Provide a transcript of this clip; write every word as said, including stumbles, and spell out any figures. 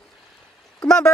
Come on, bird.